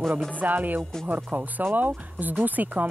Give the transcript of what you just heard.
Urobiť zálievku horkou solou s dusíkom.